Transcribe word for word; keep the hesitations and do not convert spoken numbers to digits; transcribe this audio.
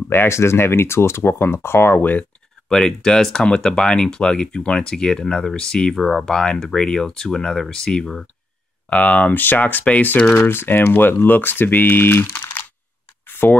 It actually doesn't have any tools to work on the car with, but it does come with the binding plug if you wanted to get another receiver or bind the radio to another receiver. Um, shock spacers and what looks to be four.